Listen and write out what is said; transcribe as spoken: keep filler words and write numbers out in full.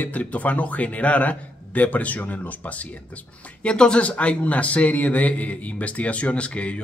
Triptofano generara depresión en los pacientes. Y entonces hay una serie de eh, investigaciones que ellos